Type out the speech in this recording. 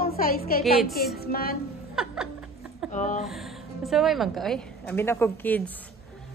Ang size kay Kids. Pang kids man. Oh. Masaway man ka ay. Abi na ko kids.